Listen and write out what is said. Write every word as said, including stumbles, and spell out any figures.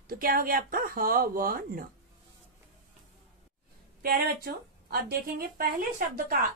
तो क्या हो गया आपका ह व न। प्यारे बच्चों, अब देखेंगे पहले शब्द का।